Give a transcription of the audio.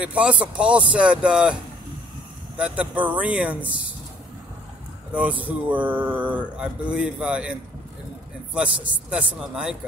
The Apostle Paul said that the Bereans, those who were, I believe, in Thessalonica.